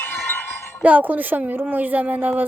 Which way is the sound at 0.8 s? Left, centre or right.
Right.